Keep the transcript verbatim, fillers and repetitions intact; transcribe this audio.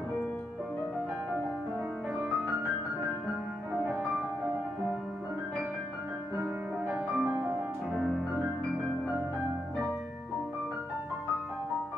(no speech)